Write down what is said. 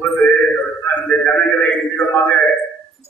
அந்த ஜனங்களை இவ்விதமாக.